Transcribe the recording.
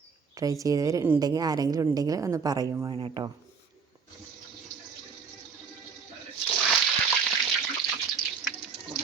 Try ചെയ്തവർ ഉണ്ടെങ്കിൽ, ആരെങ്കിലും ഉണ്ടെങ്കിൽ ഒന്ന് പറയും വേണം കേട്ടോ.